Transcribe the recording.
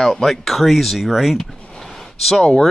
Out like crazy, right? So we're